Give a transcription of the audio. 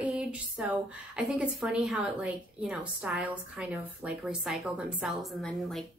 Age. So I think it's funny how it, like, you know, styles kind of like recycle themselves and then like